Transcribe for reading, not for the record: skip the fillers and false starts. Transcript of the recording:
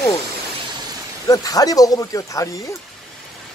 일단 다리 먹어볼게요. 다리.